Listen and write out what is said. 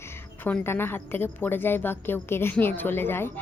ফোনটা না হাত থেকে পড়ে যায় বা কেউ কেড়ে নিয়ে চলে যায়।